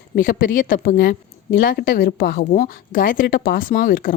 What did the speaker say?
மிகப்பெரிய தப்புங்க. நிலாக்கிட்ட வெறுப்பாகவும் காயத்ரிகிட்ட பாசமாகவும் இருக்கிற.